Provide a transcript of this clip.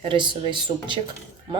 Рисовий супчик.